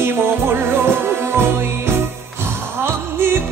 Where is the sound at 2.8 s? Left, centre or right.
Right.